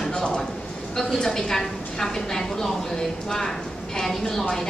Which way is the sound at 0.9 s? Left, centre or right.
Centre.